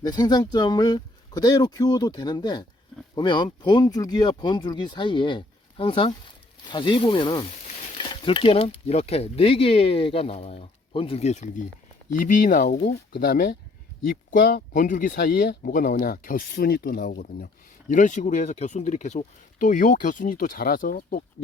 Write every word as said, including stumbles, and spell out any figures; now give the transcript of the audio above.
근데 생장점을 그대로 키워도 되는데 보면 본줄기와 본줄기 사이에 항상 자세히 보면은 들깨는 이렇게 네 개가 나와요. 본줄기의 줄기 잎이 나오고 그 다음에 잎과 본줄기 사이에 뭐가 나오냐, 겨순이 또 나오거든요. 이런 식으로 해서 겨순들이 계속 또 요 겨순이 또 자라서 또.